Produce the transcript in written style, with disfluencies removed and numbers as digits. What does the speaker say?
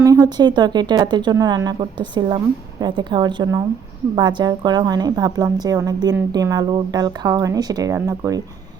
আমি হচ্ছে এই তরকারিটা রাতের জন্য রান্না করতেছিলাম, রাতে খাওয়ার জন্য। বাজার করা হয়নি, ভাবলাম যে অনেকদিন ডিম আলুর ডাল খাওয়া হয়নি, সেটাই রান্না করি।